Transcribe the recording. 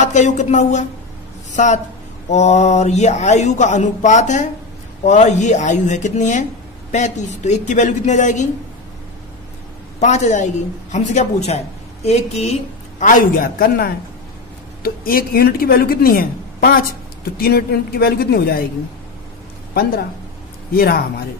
का योग कितना हुआ? 7, और ये आयु का अनुपात है और ये आयु है कितनी है? 35। तो एक की वैल्यू कितनी आ जाएगी? 5 आ जाएगी। हमसे क्या पूछा है? एक की आयु ज्ञात करना है। तो एक यूनिट की वैल्यू कितनी है? 5, तो 3 यूनिट की वैल्यू कितनी हो जाएगी? 15। ये रहा हमारे।